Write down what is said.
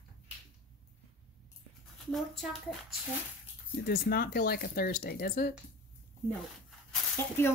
More chocolate chips. It does not feel like a Thursday, does it? No. It feels